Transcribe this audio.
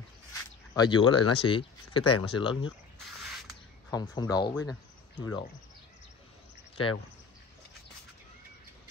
Ở giữa là nó sẽ cái tàn nó sẽ lớn nhất. Phong đổ với nè, nuôi đổ treo.